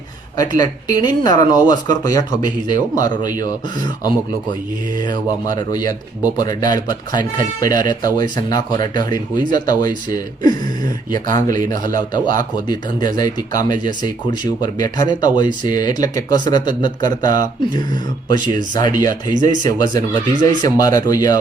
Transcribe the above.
એટલે ટીણીનારાનો અવાજ કરતો હેઠો બેસી જાય હો મારો રોઈયો. અમુક લોકો એવા મારા રોઈયા બપોરે દાળ ભાત ખાઈને ખાઈને પડ્યા રહેતા હોય છે, નાખોરા ઢહડીને હુઈ જતા હોય છે, એક આંગળીને હલાવતા હોય. આખો દી ધંધે જાય તી કામે જે છે એ ખુરશી ઉપર બેઠા રહેતા હોય છે, એટલે કે કસરત જ નથી કરતા. પછી ઝાડિયા થઈ જાય છે, વજન વધી જાય છે મારા રોઈયા.